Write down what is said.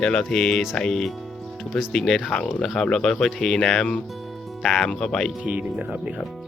แล้วเราเทใส่ถุงพลาสติกในถังนะครับ แล้วก็ค่อยเทน้ำ ตามเข้าไปอีกทีหนึ่งนะครับนี่ครับ